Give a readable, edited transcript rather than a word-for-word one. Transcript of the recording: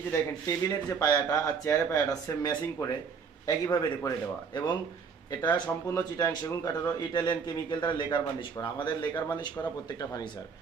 এই যে দেখেন টেবিলের যে পায়াটা আর চেয়ারের পায়াটা সেম ম্যাচিং করে একইভাবে করে দেওয়া, এবং এটা সম্পূর্ণ চিটাগং সেগুন কাঠেরও ইটালিয়ান কেমিক্যাল দ্বারা লেকার বার্নিশ করা। আমাদের লেকার বার্নিশ করা প্রত্যেকটা ফার্নিচার।